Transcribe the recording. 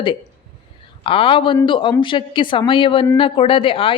ಆ ಒಂದು ಅಂಶಕ್ಕೆ ಸಮಯವನ್ನು ಕೊಡದೆ.